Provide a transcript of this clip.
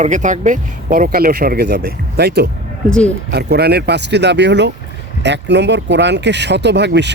স্বর্গে থাকবে, পরকালেও স্বর্গে যাবে, তাই তো? জি। আর কোরআনের পাঁচটি দাবি হলো, ১ নম্বর, কোরআনকে শতভাগ বিশ্বাস।